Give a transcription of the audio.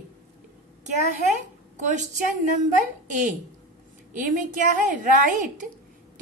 क्या है? Question number A. ए में क्या है? राइट।